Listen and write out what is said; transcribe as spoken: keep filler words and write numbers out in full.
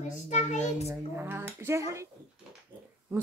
Žehli.